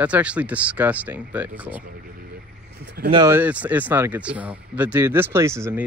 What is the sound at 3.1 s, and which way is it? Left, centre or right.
Speech, centre.